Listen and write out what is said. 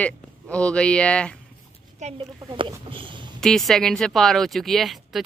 हो गई है 30 सेकंड से पार हो चुकी है। तो।